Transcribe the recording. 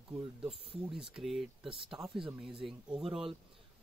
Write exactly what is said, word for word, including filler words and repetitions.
Good, the food is great, the staff is amazing. Overall,